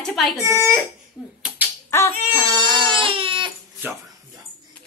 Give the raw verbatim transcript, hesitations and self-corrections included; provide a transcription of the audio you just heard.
अच्छा पाई कर दो। आहा। जाओ।